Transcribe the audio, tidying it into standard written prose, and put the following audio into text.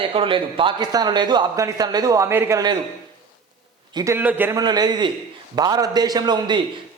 ఎక్కడో లేదు, పాకిస్తాన్లో లేదు, ఆఫ్ఘనిస్తాన్లో లేదు, అమెరికాలో లేదు, ఇటలీలో, జర్మనీలో లేదు. ఇది భారతదేశంలో ఉంది.